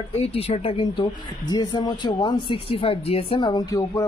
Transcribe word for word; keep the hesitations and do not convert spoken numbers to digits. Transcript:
এই টি শার্টটা কিন্তু জিএসএম হচ্ছে one sixty five GSM এবং কি উপরে।